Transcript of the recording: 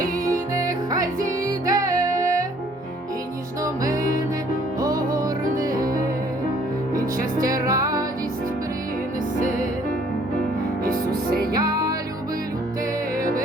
Нехай зійде і ніжно мене огорне, він щастя, радість принесе. Ісусе, я люблю тебе.